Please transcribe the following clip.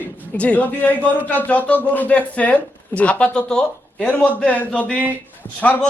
জি। যদি এই গরুটা যত গরু দেখছেন আপাতত এর মধ্যে যদি সর্ব